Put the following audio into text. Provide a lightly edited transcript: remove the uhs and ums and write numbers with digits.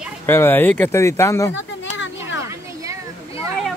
Pero de ahí que esté editando. No tenés, amiga.